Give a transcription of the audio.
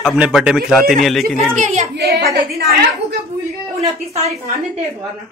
अपने बर्थडे में खिलाते नहीं है, लेकिन ये बर्थडे दिन 29 तारीख आने।